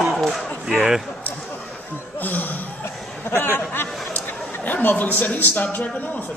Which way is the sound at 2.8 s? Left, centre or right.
Left.